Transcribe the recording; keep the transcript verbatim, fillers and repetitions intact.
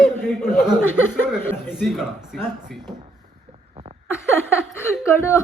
C ಕಣ, C C. ಕೊಡು.